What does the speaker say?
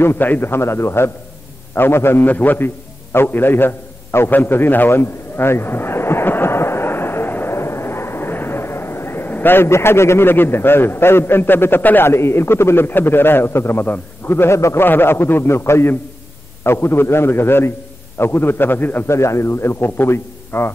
يوم سعيد محمد عبد الوهاب، أو مثلا نشوتي، أو إليها، أو فانتزينا هواند. أيوه. طيب دي حاجة جميلة جدا. طيب انت بتطلع على إيه؟ الكتب اللي بتحب تقراها يا أستاذ رمضان؟ كنت بحب اقراها بقى كتب ابن القيم، أو كتب الامام الغزالي، أو كتب التفاسير أمثال يعني القرطبي.